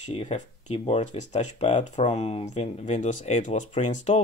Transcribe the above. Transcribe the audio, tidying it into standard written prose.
You have keyboard with touchpad from Windows 8 was pre-installed.